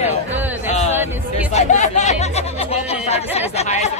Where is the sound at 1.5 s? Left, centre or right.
Left.